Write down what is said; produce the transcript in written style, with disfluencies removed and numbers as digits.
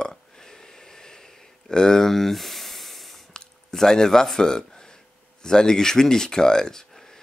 Seine Waffe, seine Geschwindigkeit.